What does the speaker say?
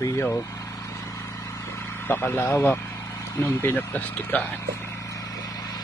Luya, oh. Pakalawak ng pinaplastikan.